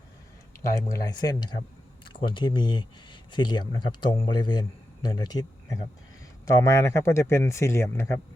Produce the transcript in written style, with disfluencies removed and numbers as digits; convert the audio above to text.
ลายมือลายเส้นนะครับ คนที่มีสี่เหลี่ยมนะครับ ตรงบริเวณเนินอาทิตย์นะครับ ต่อมานะครับก็จะเป็นสี่เหลี่ยมนะครับ